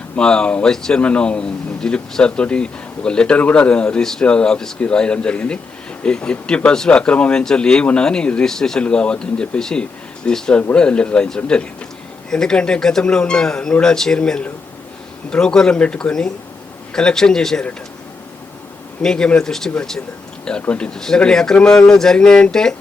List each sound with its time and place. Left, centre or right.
0.2 s speech: centre
19.0 s speech: centre